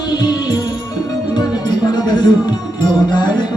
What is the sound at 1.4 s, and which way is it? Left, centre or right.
Music, left.